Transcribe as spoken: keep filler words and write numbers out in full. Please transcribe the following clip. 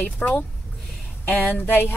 April, and they